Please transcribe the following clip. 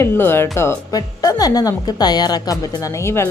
ഉള്ളൂ കേട്ടോ. പെട്ടെന്ന് തന്നെ നമുക്ക് തയ്യാറാക്കാൻ പറ്റുന്നതാണ്. ഈ വെള്ളം.